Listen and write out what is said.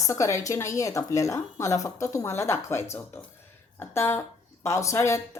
करायचे नाही आहेत आपल्याला, मला फक्त तुम्हाला दाखवायचं होतं. आता पावसाळ्यात.